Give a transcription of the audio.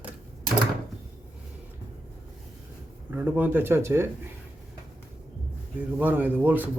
ரெண்டு பக்கம் தைச்சாச்சு. இது பாருங்கள், இது ஹோல்ஸ்.